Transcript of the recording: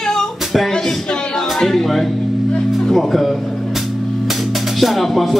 Thanks. Anyway, come on, cuz. Shout out to my.